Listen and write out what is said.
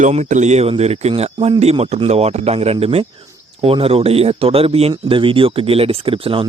கிலோமீட்டர்லேயே வந்து இருக்குங்க. வண்டி மற்றும் இந்த வாட்டர் டேங்க் ரெண்டுமே. ஓனருடைய தொடர்பு எண் இந்த வீடியோக்கு கீழே டிஸ்கிரிப்ஷனில் வந்து.